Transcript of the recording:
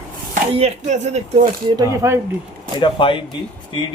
এই একটা আছে দেখতে পাচ্ছি, এটা কি 5D? এটা 5D, 3D।